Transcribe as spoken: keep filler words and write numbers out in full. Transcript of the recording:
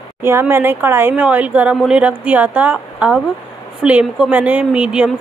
यहाँ मैंने कढ़ाई में ऑयल गर्म होने रख दिया था। अब फ्लेम को मैंने मीडियम।